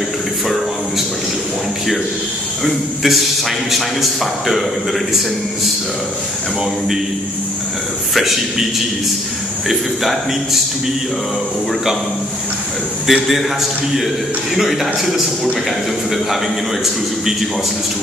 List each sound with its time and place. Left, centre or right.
2.6 s a man's voice: centre
8.1 s a man's voice: centre
13.0 s a man's voice: centre